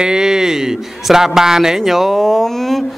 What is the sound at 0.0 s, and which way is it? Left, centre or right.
A man's voice, centre.